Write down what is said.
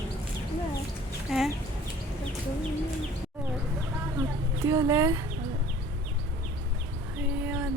ഏ, സത്യമല്ലേ? അയ്യോ.